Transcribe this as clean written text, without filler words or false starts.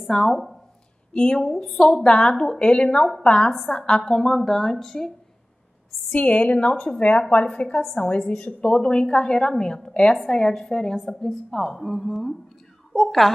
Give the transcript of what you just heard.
E um soldado, ele não passa a comandante se ele não tiver a qualificação. Existe todo o encarreiramento. Essa é a diferença principal. Uhum. O cargo